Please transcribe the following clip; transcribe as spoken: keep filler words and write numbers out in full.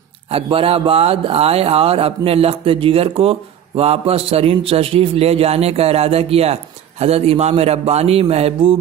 अकबराबाद आए और अपने लख्त जिगर को वापस सरहिंद तशरीफ़ ले जाने का इरादा किया। हज़रत इमाम रब्बानी महबूब।